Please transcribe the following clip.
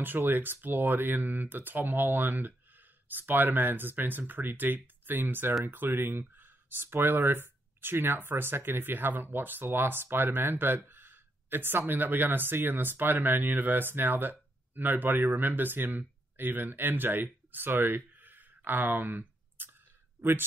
And truly explored in the Tom Holland Spider-Mans. There's been some pretty deep themes there, including, spoiler if tune out for a second if you haven't watched the last Spider-Man, but it's something that we're going to see in the Spider-Man universe now that nobody remembers him, even MJ. So, which